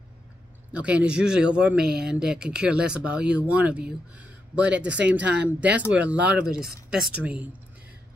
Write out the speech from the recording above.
Okay, and it's usually over a man that can care less about either one of you. But at the same time, that's where a lot of it is festering.